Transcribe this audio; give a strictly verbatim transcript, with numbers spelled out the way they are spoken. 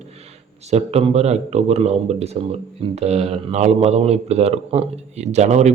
September, October, November, December இந்த நாலு மாதமும் இப்படி தான் இருக்கும். ஜனவரி.